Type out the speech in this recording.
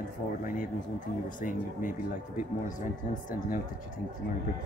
The forward line, Aidan, was one thing you were saying you'd maybe like a bit more. Is there anything else standing out that you think Kilmurry Ibrickane